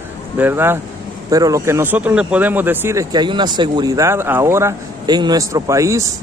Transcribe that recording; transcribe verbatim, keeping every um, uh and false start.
¿Verdad? Pero lo que nosotros le podemos decir es que hay una seguridad ahora en nuestro país.